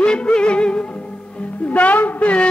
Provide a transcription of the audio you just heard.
Gibi daldı.